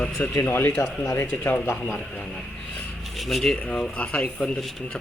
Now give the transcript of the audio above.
जे नॉलेज असणार आहे त्याच्यावर 10 मार्क राहणार. म्हणजे असा एकंदरीत तुमचा.